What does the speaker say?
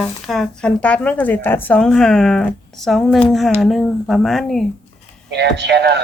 ค่ะคันตัดมันก็สิตัด25 21 51ประมาณนี้ แค่นั้น.